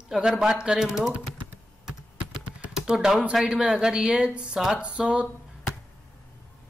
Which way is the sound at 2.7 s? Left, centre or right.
Centre.